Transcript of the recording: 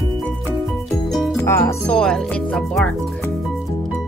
soil, it's a bark.